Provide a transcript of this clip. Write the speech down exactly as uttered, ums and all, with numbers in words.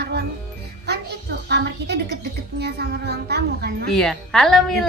Ruang kan itu kamar kita deket-deketnya sama ruang tamu kan, Ma? Iya. Halo Mila.